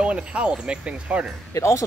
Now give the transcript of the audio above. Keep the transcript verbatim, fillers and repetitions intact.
Throw in a towel to make things harder. It also